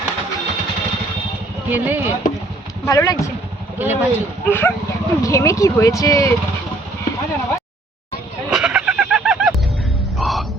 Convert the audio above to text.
গেলে ভালো লাগছে। গেলে পাঁচু। ঘেমে কি হয়েছে?